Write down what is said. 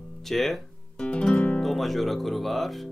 C, Do majör akoru var.